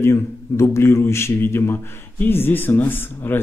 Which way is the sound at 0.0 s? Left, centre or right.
Left.